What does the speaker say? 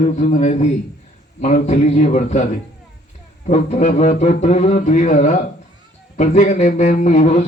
జరుగుతుందనేది మనకు తెలియజేయబడుతుంది. ప్రియులారా, ప్రత్యేకంగా మేము ఈరోజు.